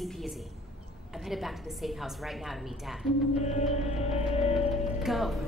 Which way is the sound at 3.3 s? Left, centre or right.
Left.